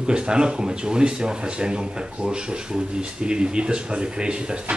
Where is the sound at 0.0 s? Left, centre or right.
Right.